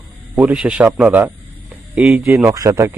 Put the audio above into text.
পরিশেষে আপনারা এই যে নকশাটাকে